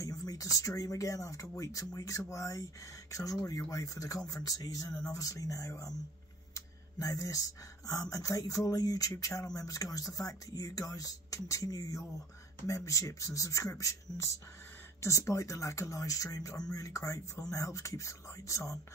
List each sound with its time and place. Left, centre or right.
0.0 s speech: left
9.1 s speech: left